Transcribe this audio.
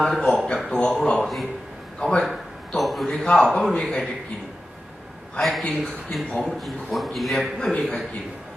มันออกจากตัวของเราสิเขาไปตกอยู่ที่ข้าวก็ไม่มีใครจะกิน ใครกินกินผมกินขนกินเล็บไม่มีใครกิน